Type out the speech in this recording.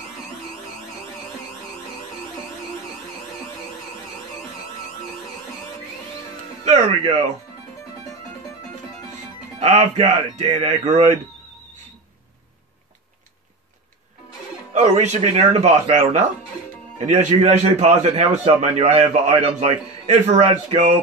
There we go. I've got it, Dan Aykroyd. Oh, we should be nearing the boss battle now. And yes, you can actually pause it and have a submenu. I have items like infrared scope.